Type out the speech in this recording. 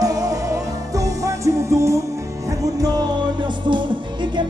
Doe wat je moet doen, het wordt nooit meer als toen. Ik heb